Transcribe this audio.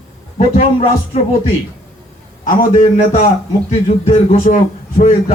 প্রথম রাষ্ট্রপতি আমাদের নেতা মুক্তিযুদ্ধের ঘোষক শহীদ।